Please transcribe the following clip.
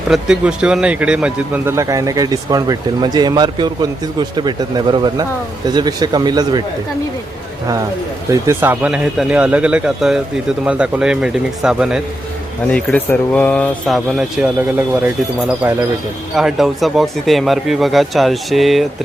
प्रत्येक गोष्टीवर ना इकडे मस्जिद बंदरला काही ना काही डिस्काउंट भेटेल. म्हणजे MRPवर कोणतीच गोष्ट भेटत नाही, बरोबर ना? हो. त्याच्यापेक्षा कमीलाच भेटते. कमी भेट. हां, तर इथे साबण आहेत आणि अलग अलग. आता इथे तुम्हाला दाखवलं, हे मेडिमिक्स साबण आहेत आणि इकडे सर्व साबणाची अलग अलग व्हरायटी तुम्हाला पाहायला भेटेल. हा डवचा बॉक्स इथे MRP बघा 400.